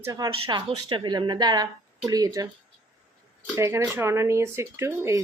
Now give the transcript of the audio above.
খাওয়ার সাহসটা পেলাম না। দাঁড়া খুলি এটা। এখানে স্বর্ণা নিয়ে এসেছে একটু, এই।